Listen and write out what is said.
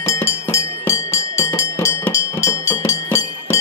(no speech)